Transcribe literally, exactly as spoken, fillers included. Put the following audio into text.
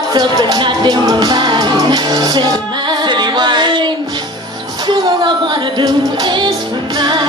Up and not in my mind. Silly mind. Silly mind. Still all I wanna do is remind.